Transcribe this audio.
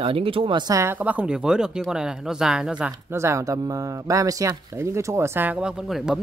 Ở những cái chỗ mà xa các bác không thể với được như con này này, nó dài khoảng tầm 30 cm. Đấy, những cái chỗ ở xa các bác vẫn có thể bấm.